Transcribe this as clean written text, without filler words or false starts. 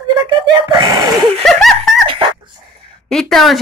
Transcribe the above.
Na caneta. Então,